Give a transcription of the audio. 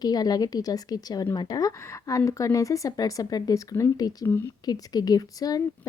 అలాగే టీచర్స్కి ఇచ్చామన్నమాట. అందుకనేసి సపరేట్ సపరేట్ తీసుకున్నాం. కిడ్స్కి గిఫ్ట్స్ అండ్.